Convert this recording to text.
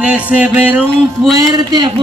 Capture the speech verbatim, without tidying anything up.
Ese pero un fuerte.